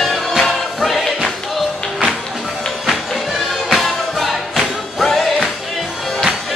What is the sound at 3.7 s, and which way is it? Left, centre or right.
Music, centre.